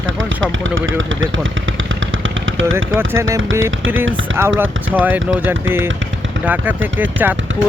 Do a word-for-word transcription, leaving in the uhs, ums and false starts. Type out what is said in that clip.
থাকুন, সম্পূর্ণ ভিডিওটি দেখুন। তো দেখতে পাচ্ছেন এমভি প্রিন্স আওলাদ ছয় নৌযানটি ঢাকা থেকে চাঁদপুর।